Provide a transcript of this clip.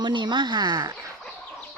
มื้อนี้มาหา